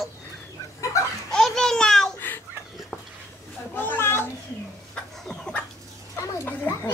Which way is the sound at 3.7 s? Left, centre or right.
Left.